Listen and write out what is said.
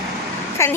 คัน